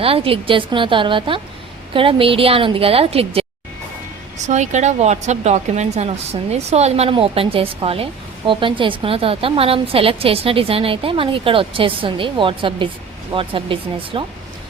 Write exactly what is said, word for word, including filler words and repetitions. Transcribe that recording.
అది క్లిక్ చేసుకున్న తర్వాత ఇక్కడ మీడియా అని ఉంది కదా, అది క్లిక్ చే సో ఇక్కడ వాట్సాప్ డాక్యుమెంట్స్ అని వస్తుంది. సో అది మనం ఓపెన్ చేసుకోవాలి. ఓపెన్ చేసుకున్న తర్వాత మనం సెలెక్ట్ చేసిన డిజైన్ అయితే మనకి ఇక్కడ వచ్చేస్తుంది వాట్సాప్ బిజ్ వాట్సాప్ బిజినెస్లో.